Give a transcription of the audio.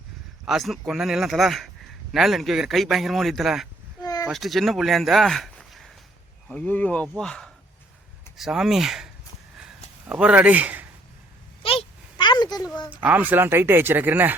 அசன் கொண்டா எல்லாம் தலா நேரில் நிற்க வைக்கிறேன். கை பயங்கரமாக வலி தலா. ஃபஸ்ட்டு சின்ன புள்ளையா இருந்தா. ஐயோ அப்பா சாமி, அப்புறம் அடி ஆர்ம்ஸ் எல்லாம் டைட் ஆயிடுச்சு. ரக்கிறேன்னு.